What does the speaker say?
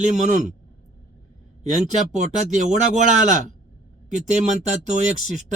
म्हणून यांच्या पोटात एवढा गोळा आला की ते म्हणतात तो एक शिष्ट.